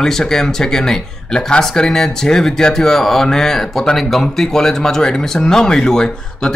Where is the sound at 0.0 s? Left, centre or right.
Centre.